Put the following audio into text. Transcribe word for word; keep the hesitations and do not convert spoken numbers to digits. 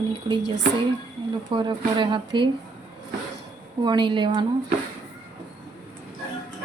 નીકળી જશે, એટલે ફરે ફરે હાથે વણી લેવાનું.